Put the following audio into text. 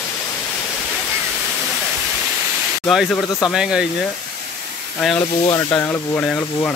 Guys, ഇവിടുത്തെ സമയം കഴിഞ്ഞ് ഞങ്ങൾ പോവാണ് കേട്ടോ. ഞങ്ങൾ പോവാണ്.